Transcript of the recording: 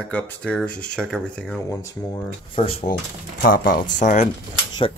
Back upstairs, just check everything out once more. First we'll pop outside, check.